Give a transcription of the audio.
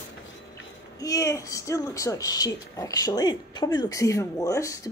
Yeah, still looks like shit, actually. It probably looks even worse, to